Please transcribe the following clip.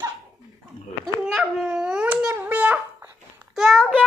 इतना मुंह क्या हो गया?